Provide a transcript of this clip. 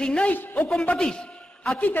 Resignáis o combatís. Aquí.